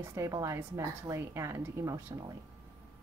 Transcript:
Stabilize mentally and emotionally.